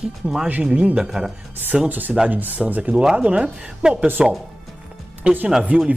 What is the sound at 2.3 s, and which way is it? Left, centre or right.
Speech, right.